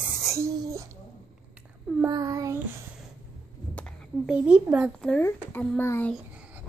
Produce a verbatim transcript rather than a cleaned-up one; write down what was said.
See my baby brother and my.